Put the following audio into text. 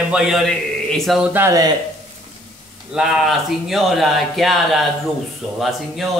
Voglio salutare la signora Chiara Russo, la signora.